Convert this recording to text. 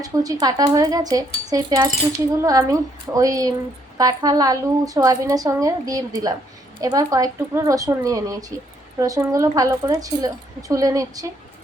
কুচি কাটা হয়ে গেছে, সেই পেঁয়াজ কুচিগুলো আমি ওই কাঁঠাল, আলু, সোয়াবিনের সঙ্গে দিয়ে দিলাম। এবার কয়েক টুকরো রসুন নিয়ে নিয়েছি, রসুনগুলো ভালো করে ছুলে নিচ্ছি।